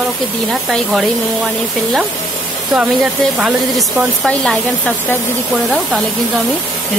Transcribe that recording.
ওকে দিই না, তাই ঘরেই মোমো বানিয়ে ফেললাম। তো আমি যাতে ভালো যদি response pi, like and subscribe যদি করে দাও, তাহলে কিন্তু আমি।